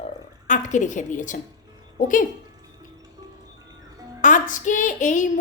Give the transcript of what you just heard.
আটকে রেখে দিয়েছেন। ওকে, আজকে এই।